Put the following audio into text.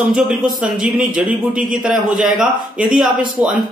समझो बिल्कुल संजीवनी जड़ी बूटी की तरह हो जाएगा। यदि आप इसको।